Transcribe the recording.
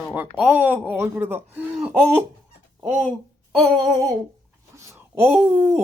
얼굴에다. 어우, 어우, 어우, 어우.